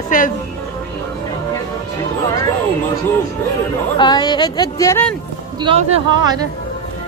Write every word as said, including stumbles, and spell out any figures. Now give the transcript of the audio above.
Says Let's go, muscles. Hit it hard. Uh, it, it didn't go too hard.